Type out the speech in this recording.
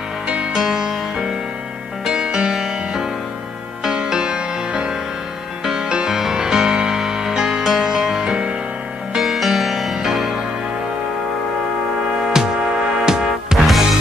(no speech)